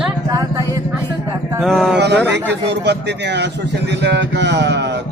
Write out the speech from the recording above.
चालता येत नाही. तुम्हाला लेखी स्वरूपात त्यांनी आश्वासन दिलं का?